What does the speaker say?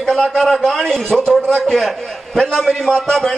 कलाकार गानी सो छोड़ रखे है। पहला मेरी माता बहन।